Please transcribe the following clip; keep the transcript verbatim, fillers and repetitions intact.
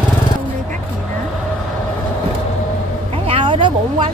Không đi cắt gì nữa. Cả nhà ơi, đói bụng quá.